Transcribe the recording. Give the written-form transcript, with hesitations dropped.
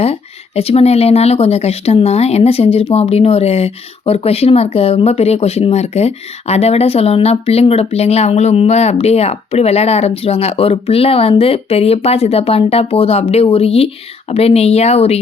லட்சுமணன் இல்லைனாலும் கொஞ்சம் கஷ்டம்தான். என்ன செஞ்சுருப்போம் அப்படின்னு ஒரு ஒரு கொஷின் மார்க்கு, ரொம்ப பெரிய கொஷின் மார்க்கு. அதை விட சொல்லணும்னா பிள்ளைங்களோட பிள்ளைங்கள அவங்களும் ரொம்ப அப்படியே அப்படி விளையாட ஆரம்பிச்சிருவாங்க. ஒரு பிள்ளை வந்து பெரியப்பா சித்தப்பான்ட்டா போதும், அப்படியே உருகி அப்படியே நெய்யாக உருகி.